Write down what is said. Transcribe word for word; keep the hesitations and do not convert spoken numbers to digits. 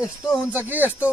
यस्तो हुन्छ कि यस्तो।